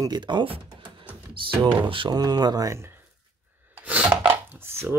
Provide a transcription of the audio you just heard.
Geht auf. So, schauen wir mal rein. So.